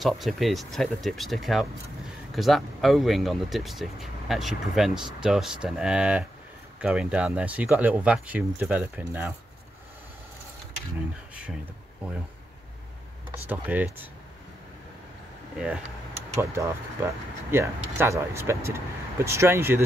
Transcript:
Top tip is take the dipstick out, because that O-ring on the dipstick actually prevents dust and air going down there. So you've got a little vacuum developing now. And I'll show you the oil. Stop it. Yeah, quite dark, but yeah, it's as I expected. But strangely,